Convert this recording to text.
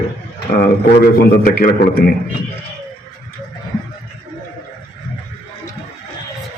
ಕೊಡಬೇಕು ಅಂತ ಕೇಳ್ಕೊಳ್ತೀನಿ.